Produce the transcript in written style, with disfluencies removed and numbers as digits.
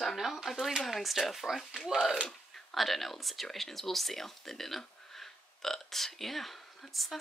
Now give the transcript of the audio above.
Time now, I believe we're having stir fry. Whoa! I don't know what the situation is, we'll see after dinner. But yeah, that's